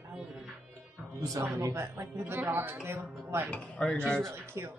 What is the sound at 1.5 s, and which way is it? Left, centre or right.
Speech, right.